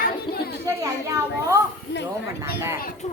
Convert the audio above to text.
Missionary ஐயாவும் ஜெபம் பண்ணாங்க.